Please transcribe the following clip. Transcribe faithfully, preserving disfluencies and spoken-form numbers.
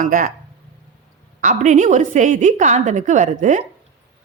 அப்படின்னு ஒரு செய்தி காந்தனுக்கு வருது.